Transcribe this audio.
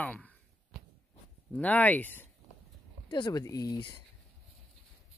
Nice. Does it with ease.